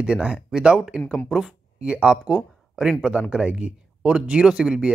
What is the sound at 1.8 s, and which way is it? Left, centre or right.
Speech, right.